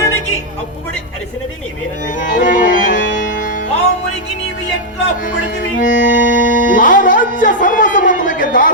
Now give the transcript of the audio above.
అప్పుబడి అరిసినది నీవేనటయ్యా. ఆ మునికి నీవు ఎట్లా అప్పుబడితివి? నా రాజ్య సర్వసమతలకి.